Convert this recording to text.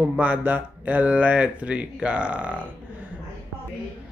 Tomada elétrica.